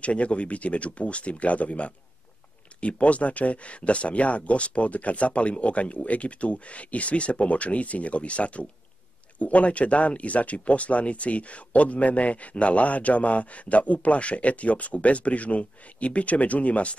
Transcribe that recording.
Će njegovi biti među pustim gradovima. I poznaće da sam ja Gospod kad zapalim oganj u Egiptu i svi se pomoćnici njegovi satru. U onaj će dan izaći poslanici od mene na lađama da uplaše etiopsku bezbrižnu i bit će među njima.